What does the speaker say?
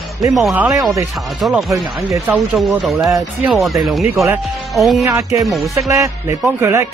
你望下咧，我哋搽咗落去眼嘅周遭嗰度咧，之後我哋用呢個咧按壓嘅模式咧嚟幫佢咧。